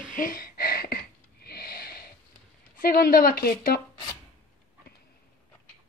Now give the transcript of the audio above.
Secondo pacchetto.